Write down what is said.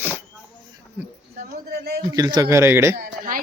निखिलचं घर आहे इकडे.